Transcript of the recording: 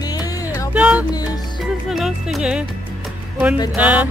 Nee, aber nicht. Das ist so lustig, ey. Und